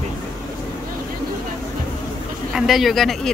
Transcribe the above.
And then you're gonna eat.